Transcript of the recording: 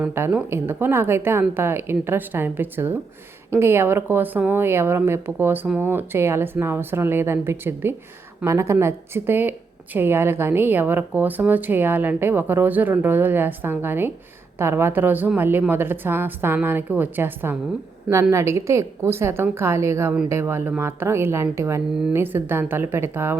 ఉంటాను. ఎందుకో నాకైతే అంత ఇంట్రెస్ట్ అనిపించదు. ఇంకా ఎవరి కోసమో ఎవరి మెప్పు కోసమో చేయాల్సిన అవసరం లేదనిపించిద్ది. మనకు నచ్చితే చేయాలి కానీ ఎవరి కోసమో చేయాలంటే ఒక రోజు 2 రోజులు చేస్తాం కానీ తర్వాత రోజు మళ్ళీ మొదటి స్థానానికి వచ్చేస్తాము. నన్ను అడిగితే ఎక్కువ శాతం ఖాళీగా ఉండే వాళ్ళు మాత్రం ఇలాంటివన్నీ సిద్ధాంతాలు పెడతా.